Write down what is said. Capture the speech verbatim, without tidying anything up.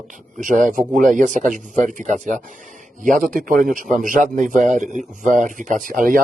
Że w ogóle jest jakaś weryfikacja. Ja do tej pory nie otrzymałem żadnej wer- weryfikacji, ale ja